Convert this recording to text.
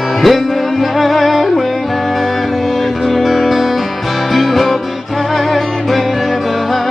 In the night when I need you to hold me tight whenever.